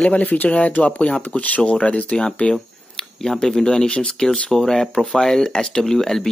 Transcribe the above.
पहले वाले फीचर है जो आपको यहाँ पे कुछ शो हो रहा है दोस्तों। यहाँ पे window animation skills हो रहा है, प्रोफाइल SWLB।